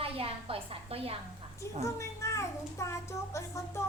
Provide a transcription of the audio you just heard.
ยังปล่อยสัตว์ก็ยังค่ะ กินก็ง่ายๆหลวงตาโจ๊กเอ้ยข้าวต้